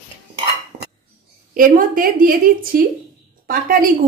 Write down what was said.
এর মধ্যে দিয়ে দিচ্ছি পাটালি গুড়।